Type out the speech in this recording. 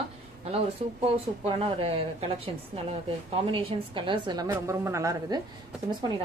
நல்லா ஒரு சூப்பரான ஒரு கலெக்ஷன்ஸ், நல்லா காம்பினேஷன்ஸ், கலர்ஸ் எல்லாமே ரொம்ப ரொம்ப நல்லா இருக்குது. ஸோ மிஸ் பண்ணிடாதீங்க.